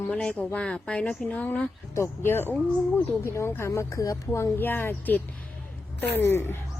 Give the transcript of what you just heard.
อะไรก็ว่าไปเนาะพี่น้องเนาะตกเยอะโอ้ดูพี่น้องค่ะมะเขือพวงหญ้าจิต ต้น